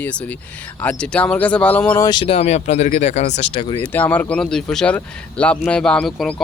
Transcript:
চলি। আর যেটা আমার কাছে ভালো মনে হয় সেটা আমি আপনাদেরকে দেখানোর চেষ্টা করি। এতে আমার কোনো দুই পয়সার লাভ নয় বা আমি কোনো।